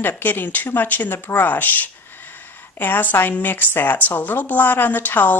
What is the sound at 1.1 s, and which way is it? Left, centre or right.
Speech, left.